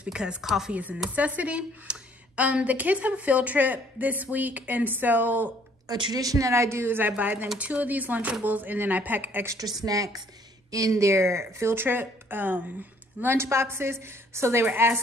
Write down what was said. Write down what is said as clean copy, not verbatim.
Because coffee is a necessity. The kids have a field trip this week, and so a tradition that I do is I buy them 2 of these Lunchables and then I pack extra snacks in their field trip lunch boxes. So they were asking